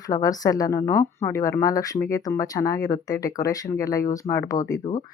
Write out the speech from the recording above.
Flowers ಎಲ್ಲನೂ ನೋಡಿ, ವರಮಹಾಲಕ್ಷ್ಮಿಗೆ ತುಂಬ ಚೆನ್ನಾಗಿರುತ್ತೆ, ಡೆಕೋರೇಷನ್ಗೆಲ್ಲ ಯೂಸ್ ಮಾಡ್ಬೋದು ಇದು.